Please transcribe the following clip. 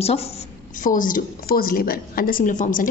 Of forced labour. And the similar forms అంటే.